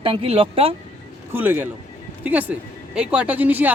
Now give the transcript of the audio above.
ট্যাঙ্কির লকটা খুলে গেল, ঠিক আছে? এই কয়টা জিনিসই।